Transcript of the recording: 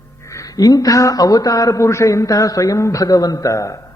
ಇಂತಹ ಅವತಾರ ಪುರುಷ, ಇಂತಹ ಸ್ವಯಂ ಭಗವಂತ.